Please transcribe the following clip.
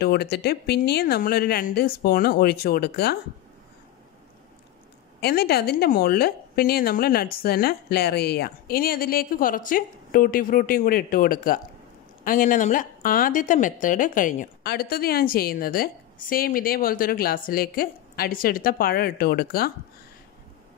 ഇട്ട് കൊടുത്തിട്ട് പിന്നെയും നമ്മളൊരു 2 സ്പൂണ് ഒഴിച്ചു കൊടുക്കുക. എന്നിട്ട് അതിന്റെ മുകളിൽ പിന്നെയും നമ്മൾ നട്ട്സ് തന്നെ ലെയർ ചെയ്യുക. ഇനി അതിലേക്ക് കുറച്ച് ടൂട്ടി ഫ്രൂട്ടിയും കൂടി ഇട്ട് കൊടുക്കുക. അങ്ങനെ നമ്മൾ ആദ്യത്തെ മെത്തേഡ് കഴിഞ്ഞു. അടുത്തത് ഞാൻ ചെയ്യുന്നത് സെയിം ഇതേപോലത്തെ ഒരു ഗ്ലാസ്സിലേക്ക് അടിച്ചെടുത്ത പഴം ഇട്ട് കൊടുക്കുക.